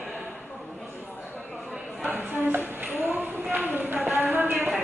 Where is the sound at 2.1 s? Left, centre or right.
Right.